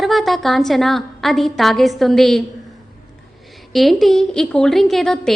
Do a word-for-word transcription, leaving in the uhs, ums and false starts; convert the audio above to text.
తర్వాత కాంచన అది తాగేస్తుంది. ఏంటి ఈ కూల్ డ్రింక్ ఏదో?